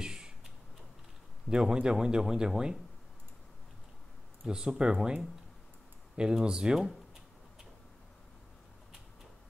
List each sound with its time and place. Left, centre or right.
0.0 s a sound: centre
1.5 s speech: centre
4.5 s speech: centre